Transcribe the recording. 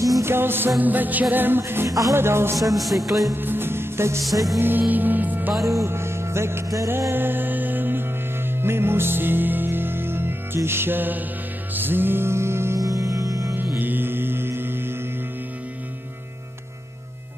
Utíkal jsem večerem a hledal jsem si klid. Teď sedím v baru, ve kterém mi musí tiše znít.